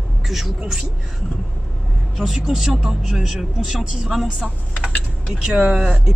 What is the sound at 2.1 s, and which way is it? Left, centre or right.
Speech, centre.